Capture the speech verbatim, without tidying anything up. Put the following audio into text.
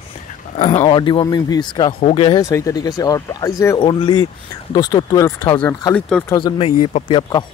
और डिवॉर्मिंग भी इसका हो गया है सही तरीके से। और प्राइस है ओनली दोस्तों ट्वेल्व थाउजेंड, खाली ट्वेल्व थाउजेंड में ये पपी आपका।